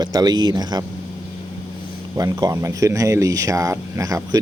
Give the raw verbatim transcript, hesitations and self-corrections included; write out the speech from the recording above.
ตเตอรี่นะครับ วันก่อนมันขึ้นให้ recharge นะครับขึ้น